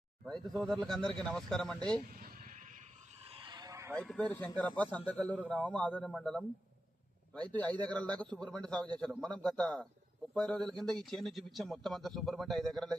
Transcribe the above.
రైతు సోదరులకు అందరికీ నమస్కారం అండి. రైతు పేరు శంకరప్ప, సంతకల్లూరు గ్రామం, ఆదోని మండలం. రైతు 5 ఎకరాల దాకా సూపర్ బండి సాగు చేశారు. మనం గత 30 రోజుల కింద ఈ చేను చూపించాం. మొత్తం అంతా సూపర్ బండి 5 ఎకరాలు.